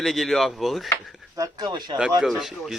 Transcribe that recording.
Geliyor abi balık. Dakika başı abi. Dakika başı.